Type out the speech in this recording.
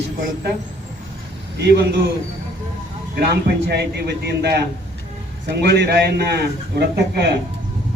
ಕೊಳ್ಳುತ್ತಾ, ಈ ಒಂದು ಗ್ರಾಮ ಪಂಚಾಯಿತಿ ವತಿಯಿಂದ ಸಂಗೊಳ್ಳಿ ರಾಯಣ್ಣ ವೃತ್ತಕ್ಕೆ.